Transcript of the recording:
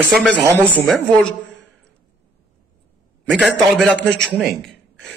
Այսօր մեզ համոզում են, որ մենք այլ տարբերակներ չունենք։